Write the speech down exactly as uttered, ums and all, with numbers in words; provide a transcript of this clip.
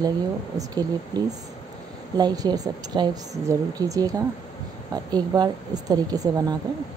लगी हो उसके लिए please like share subscribe ज़रूर कीजिएगा और एक बार इस तरीके से बनाकर।